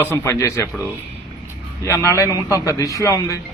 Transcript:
కోసం పనిచేసేప్పుడు ఎన్నాళ్ళైనా ఉంటాం, పెద్ద ఇష్యూ ఉంది.